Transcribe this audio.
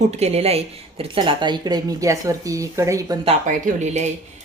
कूट केलेला आहे. तर चला, आता इकडे मी गॅसवरती कढई पण तापाय ठेवलेली आहे.